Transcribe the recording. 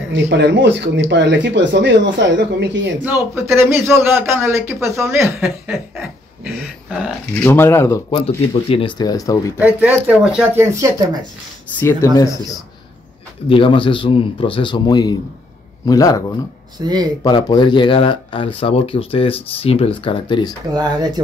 Ni para el músico, ni para el equipo de sonido no sale, ¿no? Con 1500. No, pues 3000 soles acá en el equipo de sonido. Don Magrardo, ¿cuánto tiempo tiene esta uvita? Este ya tiene 7 meses. 7 meses. Digamos, es un proceso muy, muy largo, ¿no? Sí. Para poder llegar al sabor que a ustedes siempre les caracteriza. Claro, este.